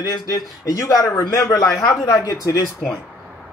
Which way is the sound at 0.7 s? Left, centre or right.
Left.